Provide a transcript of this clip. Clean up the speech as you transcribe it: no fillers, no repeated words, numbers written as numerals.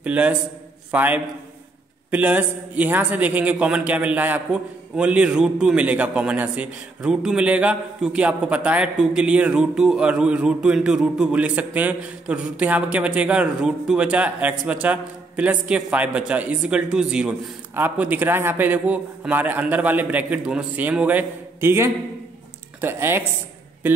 Plus 5 plus यहाँ से देखेंगे कॉमन क्या मिल रहा है आपको, ओनली √2 मिलेगा कॉमन, यहाँ से √2 मिलेगा क्योंकि आपको पता है 2 के लिए √2 और √2 इंटू √2 लिख सकते हैं। तो यहाँ पर क्या बचेगा, √2 बचा, x बचा, प्लस के 5 बचा, is equal to 0। आपको दिख रहा है यहाँ पे देखो हमारे अंदर वाले ब्रैकेट दोनों सेम हो गए, ठीक है। तो x।